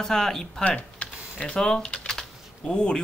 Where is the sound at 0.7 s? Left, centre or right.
Left.